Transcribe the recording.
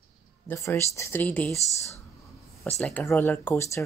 The first 3 days was like a roller coaster.